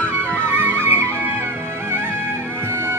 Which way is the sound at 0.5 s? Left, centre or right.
Right.